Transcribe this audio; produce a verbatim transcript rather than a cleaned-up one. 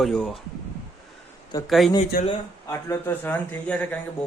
જુઓ તો કંઈ નહીં, ચલો આટલો તો સહન થઈ જશે, કારણ કે બહુ.